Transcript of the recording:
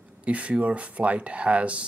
If your flight has